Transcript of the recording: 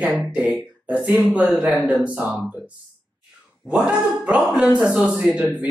Can take a simple random samples. What are the problems associated with